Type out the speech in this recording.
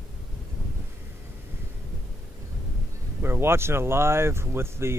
We're watching it live with the